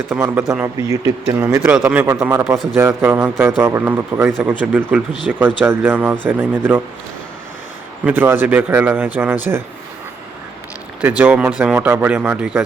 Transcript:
તમારા બધાનું આપણી યુટ્યુબ ચેનલ. મિત્રો, તમે પણ તમારા પાસે જાહેરાત કરવા માંગતા હોય તો આપણા નંબર પર કરી શકો છો. બિલકુલ ફ્રી છે, કોઈ ચાર્જ લેવામાં આવશે નહીં. મિત્રો, આજે બે ખડેલા વેચવાના છે, તે જોવા મળશે મોટા પડિયા માંડવિકા.